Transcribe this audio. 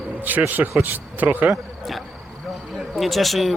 Cieszy choć trochę? Nie. Nie cieszy.